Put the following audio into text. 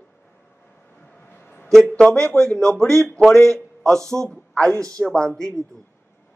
કે તમે કોઈક નબળી પડે અશુભ આયુષ્ય બાંધી લીધું.